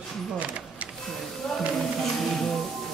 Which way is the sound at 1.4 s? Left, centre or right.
Centre.